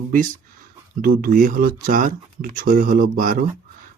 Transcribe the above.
24, 2 2 হলো 4, 2 6 হলো 12।